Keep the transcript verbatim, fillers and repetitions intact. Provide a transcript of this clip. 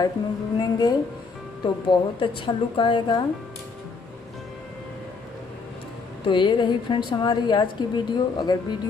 में बुनेंगे तो बहुत अच्छा लुक आएगा। तो ये रही फ्रेंड्स हमारी आज की वीडियो। अगर वीडियो।